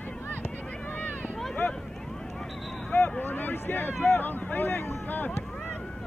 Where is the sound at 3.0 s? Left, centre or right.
Left.